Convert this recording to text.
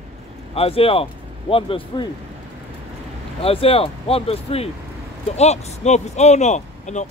Isaiah 1 verse 3. Isaiah 1 verse 3. The ox knoweth his owner, and the